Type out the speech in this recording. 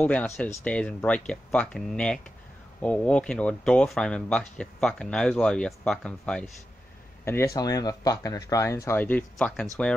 Down a set of stairs and break your fucking neck, or walk into a door frame and bust your fucking nose all over your fucking face. And yes, I am a fucking Australian, so I do fucking swear.